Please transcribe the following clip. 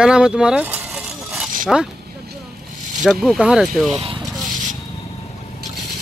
क्या नाम है तुम्हारा? हाँ, जग्गू। कहाँ रहते हो आप?